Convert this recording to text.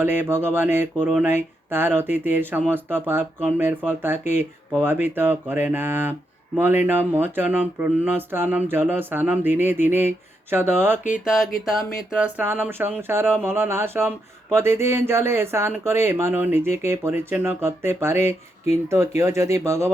ফলে ভগবানের করুণায় তার অতীতের সমস্ত পাপকর্মের ফল তাকে প্রভাবিত করে না। মলিনম মোচনম পুণ্যস্নানম জলস্নানম দিনে দিনে সদকীতা গীতা মিত্র স্নানম সংসার মলনাশম। প্রতিদিন জলে স্নান করে মানুষ নিজেকে পরিচ্ছন্ন করতে পারে, কিন্তু কেউ যদি ভগবান।